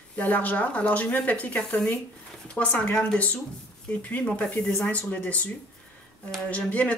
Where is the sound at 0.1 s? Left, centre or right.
Left.